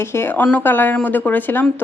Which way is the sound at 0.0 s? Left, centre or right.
Left.